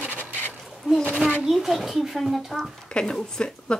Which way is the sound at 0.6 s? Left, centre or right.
Centre.